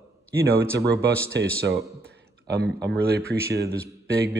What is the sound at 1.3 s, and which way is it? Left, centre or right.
Speech, right.